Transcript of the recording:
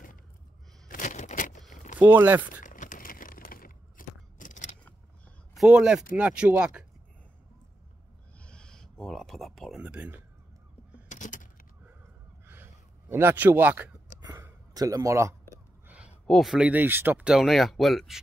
Four left. Four left, and that's your whack. Oh, I'll put that pot in the bin. And that's your whack till tomorrow. Hopefully these stop down here. Well,